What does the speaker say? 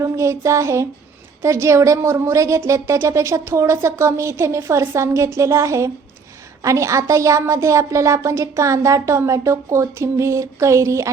घ्यायचं आहे. तर जेवढे मुरमुरे घेतलेत त्याच्यापेक्षा थोडंसं कमी इथे मी फरसाण घेतलेलं आहे. आणि आता यामध्ये आपल्याला आपण जे कांदा, टोमॅटो, कोथिंबीर, कैरी.